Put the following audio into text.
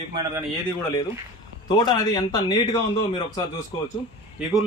Minor కానీ ఏది కూడా లేదు. తోట అనేది ఎంత నీట్గా ఉందో మీరు ఒకసారి చూసుకోవచ్చు. ఎగురు.